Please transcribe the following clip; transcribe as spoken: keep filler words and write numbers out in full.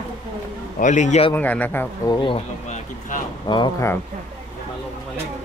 อ๋อลิงเยอะเหมือนกันนะครับ โอ้ ลงมากินข้าว อ๋อครับ มาลงมาเล่น